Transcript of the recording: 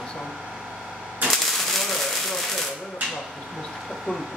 Som drar sig över vattnet måste pumpa.